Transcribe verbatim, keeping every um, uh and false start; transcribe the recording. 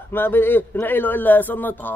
ما بنلاقي له الا صنتها.